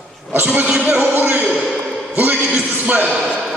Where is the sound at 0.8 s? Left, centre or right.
Right.